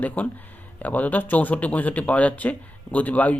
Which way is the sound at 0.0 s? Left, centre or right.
Left.